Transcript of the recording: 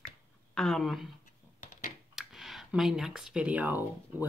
My next video